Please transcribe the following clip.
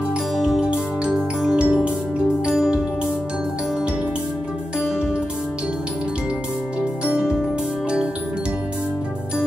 (no speech)